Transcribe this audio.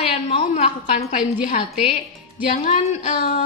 Kalian mau melakukan klaim JHT, jangan